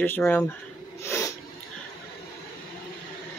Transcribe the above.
Room.